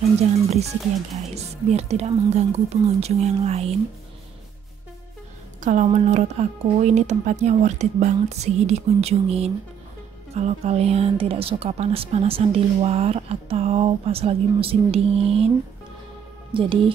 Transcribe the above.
Jangan berisik ya guys, biar tidak mengganggu pengunjung yang lain. Kalau menurut aku ini tempatnya worth it banget sih dikunjungin. Kalau kalian tidak suka panas-panasan di luar atau pas lagi musim dingin, jadi.